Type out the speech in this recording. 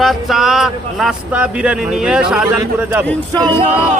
চা নাস্তা বিরিয়ানি নিয়ে শাহজাহানপুরে যাব।